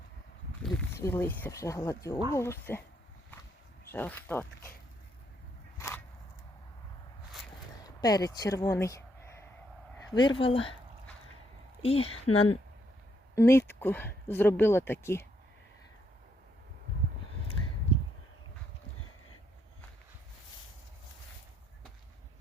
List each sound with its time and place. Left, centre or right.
0.6 s speech: centre
3.9 s speech: centre
5.7 s a sound: centre
7.9 s speech: centre
11.8 s speech: left
13.3 s speech: centre